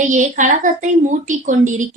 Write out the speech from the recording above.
கலகத்தை மூட்டிக் கொண்டிருக்கிறார்.